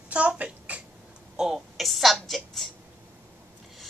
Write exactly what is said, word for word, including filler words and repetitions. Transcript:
Topic or a subject.